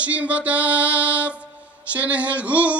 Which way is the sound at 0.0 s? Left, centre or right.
Centre.